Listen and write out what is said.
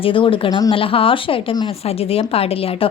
ചെയ്ത് കൊടുക്കണം. നല്ല ഹാർഷായിട്ട് മസാജ് ചെയ്യാൻ പാടില്ല കേട്ടോ.